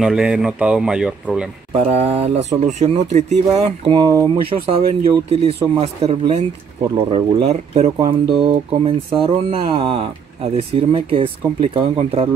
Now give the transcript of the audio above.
No le he notado mayor problema. Para la solución nutritiva, como muchos saben, yo utilizo Master Blend por lo regular, pero cuando comenzaron a decirme que es complicado encontrar